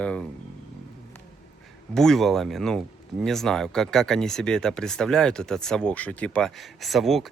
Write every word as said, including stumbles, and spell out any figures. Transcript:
Буйволами, ну, не знаю, как, как они себе это представляют, этот совок, что типа совок.